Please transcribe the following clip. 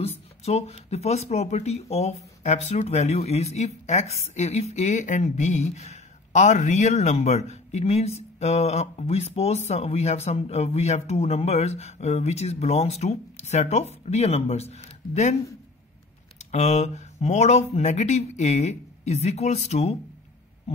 So the first property of absolute value is if a and b are real number, it means we suppose we have two numbers which is belongs to set of real numbers, then mod of negative a is equals to